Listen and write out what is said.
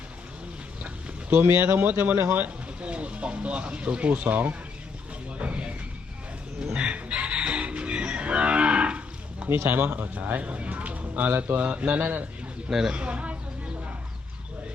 ตัวเมียทั้งหมดใช่ไหมในห้อย ตัวผู้สองตัวครับ ตัวผู้สอง นี่ใช่ไหมอ๋อใช่ แล้วตัวนั่นนั่นนั่นนั่น